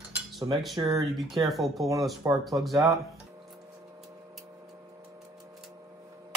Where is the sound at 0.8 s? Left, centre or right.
Right.